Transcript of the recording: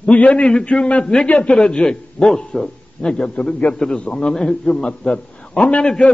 Bu yeni hükümet ne getirecek? Boş söz. Ne getirir? Getirir sana ne hükümetler. Amerika.